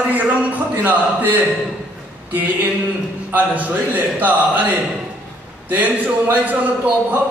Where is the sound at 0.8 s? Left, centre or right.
Right.